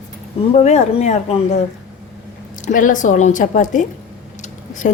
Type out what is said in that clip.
ரொம்பவே அருமையாக இருக்கும் அந்த வெள்ளை சோளம் சப்பாத்தி.